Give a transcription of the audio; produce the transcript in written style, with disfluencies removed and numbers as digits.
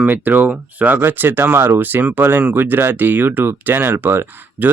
મિત્રો, સ્વાગત છે તમારું Simple in Gujarati YouTube channel પર. જો